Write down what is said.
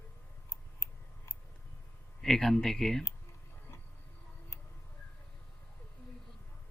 এখান থেকে।